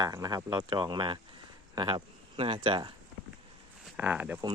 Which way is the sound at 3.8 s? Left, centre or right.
Centre.